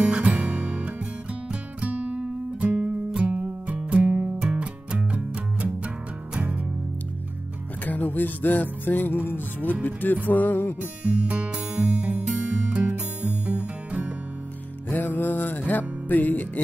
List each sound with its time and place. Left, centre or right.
0.0 s music: right
7.8 s music: left
11.1 s music: right
14.9 s music: left